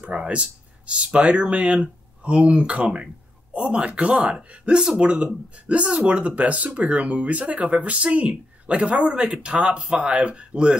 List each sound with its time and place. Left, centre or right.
0.2 s speech: right